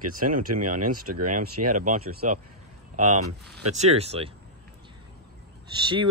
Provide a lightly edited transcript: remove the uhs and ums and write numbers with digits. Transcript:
Could send them to me on Instagram. She had a bunch herself. But seriously, she